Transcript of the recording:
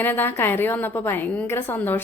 അങ്ങനെ ഇതാ കയറി വന്നപ്പോൾ ഭയങ്കര സന്തോഷം.